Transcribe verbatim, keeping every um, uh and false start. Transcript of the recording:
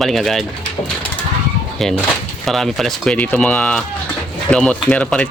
Gumaling agad. Yan, oh. Marami pala si Kuya dito mga gamot. Meron pa rin.